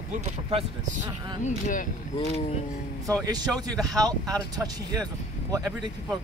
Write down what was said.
Bloomberg for president. So it shows you how out of touch he is with what everyday people are.